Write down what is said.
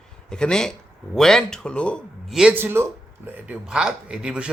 এখানে ওয়েন্ট হলো গিয়েছিল, এটি ভার্ব, এটির বিষয়ে।